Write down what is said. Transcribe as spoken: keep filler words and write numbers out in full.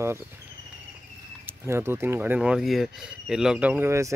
और यहाँ दो तीन गार्डन और भी है। ये लॉकडाउन की वजह से।